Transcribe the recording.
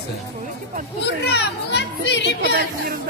Ура! Молодцы, ребята!